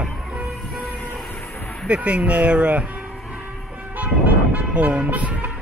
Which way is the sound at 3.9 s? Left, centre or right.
Right.